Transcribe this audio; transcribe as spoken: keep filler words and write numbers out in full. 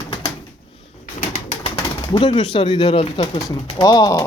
Bu da gösterdiydi herhalde taklasını. Aa!